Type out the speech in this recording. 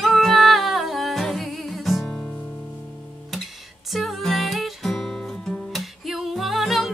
Your eyes. Too late, you wanna.